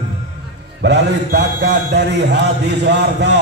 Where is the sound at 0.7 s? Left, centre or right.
Right.